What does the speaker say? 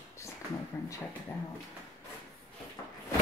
Just come over and check it out.